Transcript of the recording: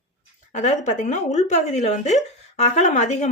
அதாவது பார்த்தீங்கன்னா உள்பகுதியில் வந்து அகலம் அதிகமாக.